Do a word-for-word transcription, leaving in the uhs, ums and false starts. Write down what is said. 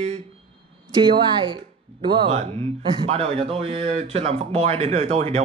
Chưa yêu ai đúng không? Bẩn. Ba đời nhà tôi chuyên làm fuckboy, đến đời tôi thì đéo.